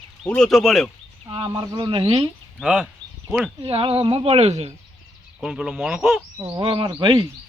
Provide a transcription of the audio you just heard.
હું લોચો પડ્યો? આ અમારે પેલો નહીં. હા, કોણ? એ હાલો હમો પડ્યો છે. કોણ, પેલો મોણકો? ઓહો, અમારો ભાઈ.